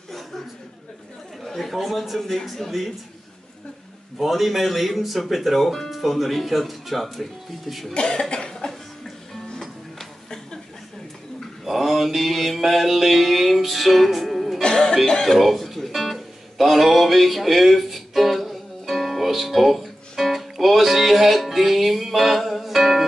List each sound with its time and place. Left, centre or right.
1.4 s chatter: centre
1.7 s speech: centre
4.2 s speech: centre
7.9 s cough: left
11.6 s mantra: centre
14.7 s music: left
15.2 s music: centre